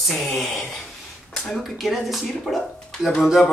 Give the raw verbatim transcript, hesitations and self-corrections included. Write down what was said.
Sed. ¿Algo que quieras decir, bro? La pregunta.